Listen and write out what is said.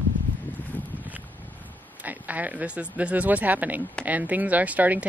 This is what's happening, and things are starting to